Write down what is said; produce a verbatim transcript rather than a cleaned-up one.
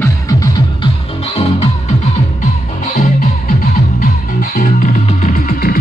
(no speech)